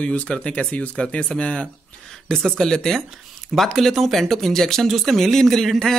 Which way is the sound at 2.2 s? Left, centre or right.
Centre.